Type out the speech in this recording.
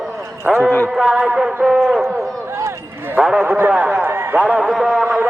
सुटली. गाड्या सुटल्या, गाड्या सुटल्या.